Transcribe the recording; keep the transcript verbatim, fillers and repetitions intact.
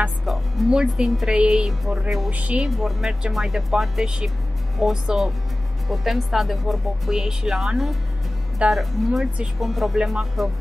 Mulți dintre ei vor reuși, vor merge mai departe și o să putem sta de vorbă cu ei și la anul, dar mulți își pun problema că